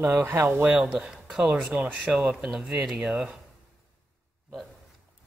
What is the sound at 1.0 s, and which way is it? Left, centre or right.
Speech, centre.